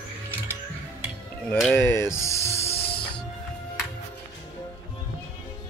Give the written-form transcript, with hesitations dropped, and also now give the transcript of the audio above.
Wes.